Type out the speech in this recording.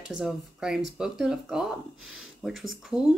Of Graham's book that I've got, which was cool.